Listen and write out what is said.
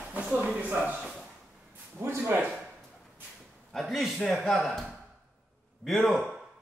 Ну что, Дмитрий Александрович, будете брать? Отличная хата. Беру.